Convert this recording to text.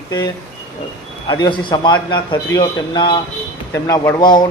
રીતે આદિવાસી સમાજના ખત્રીઓ તેમના વડવાઓ.